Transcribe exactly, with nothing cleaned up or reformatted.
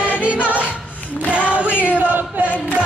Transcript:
Anymore. Now we've opened.